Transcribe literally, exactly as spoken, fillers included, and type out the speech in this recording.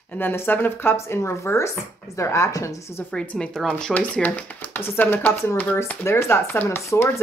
And then the Seven of Cups in reverse is their actions. This is afraid to make the wrong choice here. This is Seven of Cups in reverse. There's that Seven of Swords.